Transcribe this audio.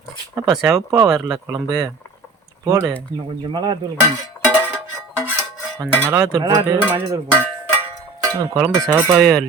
அப்பா செவப்பாக வரல குழம்பு. போடு. இன்னும் கொஞ்சம் மிளகாத்தூள் போடணும். கொஞ்சம் மிளகாத்தூள் போட்டு. மிளகாத்தூள், மஞ்சள் தூள் போடணும். குழம்பு செவப்பாகவே வரல.